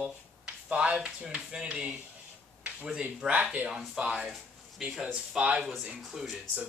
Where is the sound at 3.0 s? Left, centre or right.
Right.